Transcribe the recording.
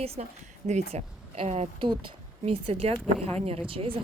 Дивіться, тут місце для зберігання речей.